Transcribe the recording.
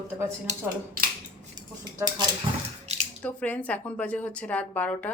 করতে পারছি না, চলো ওষুধটা খাই। তো ফ্রেন্ডস, এখন বাজে হচ্ছে রাত 12টা।